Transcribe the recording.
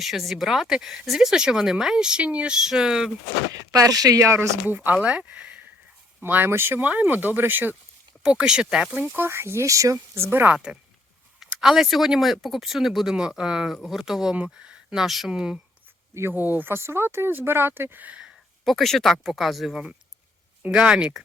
Що зібрати. Звісно, що вони менші, ніж перший ярус був, але маємо, що маємо. Добре, що поки що тепленько, є що збирати. Але сьогодні ми покупцю не будемо гуртовому нашому його фасувати, збирати. Поки що так показую вам. Гамік.